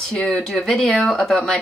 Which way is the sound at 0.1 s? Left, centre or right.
Centre.